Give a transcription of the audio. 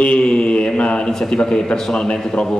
E è una iniziativa che personalmente trovo